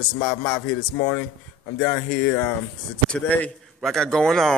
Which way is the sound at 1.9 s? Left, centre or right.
Centre.